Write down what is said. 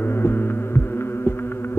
(no speech)